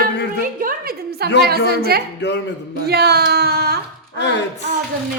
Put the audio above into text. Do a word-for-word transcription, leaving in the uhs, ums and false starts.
Burayı görmedin mi sen Yok burayı az önce? görmedim, görmedim ben. Ya. Evet. Al, al canım.